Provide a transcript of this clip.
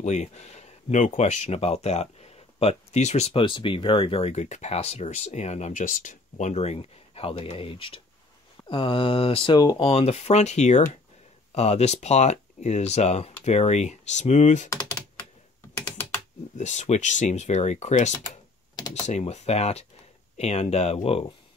No question about that. But these were supposed to be very, very good capacitors, and I'm just wondering how they aged. So on the front here, this pot is very smooth. The switch seems very crisp. Same with that. And whoa.